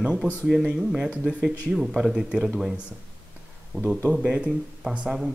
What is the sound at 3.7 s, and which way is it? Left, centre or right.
Speech, centre.